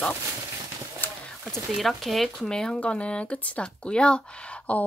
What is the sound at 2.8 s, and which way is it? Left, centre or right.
A woman's voice, left.